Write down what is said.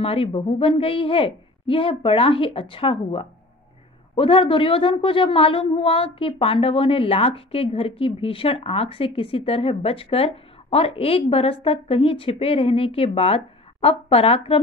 हमारी बहू बन गई है, यह बड़ा ही अच्छा हुआ। उधर दुर्योधन को जब मालूम हुआ कि पांडवों ने लाख के घर की भीषण आग से किसी तरह बचकर और एक बरस तक कहीं छिपे रहने के बाद अब पराक्रम।